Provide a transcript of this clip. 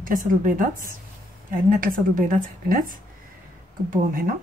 ثلاثة البيضات، عندنا ثلاثة البيضات البنات، كبوهم هنا.